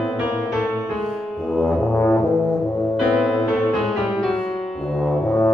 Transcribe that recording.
(no speech)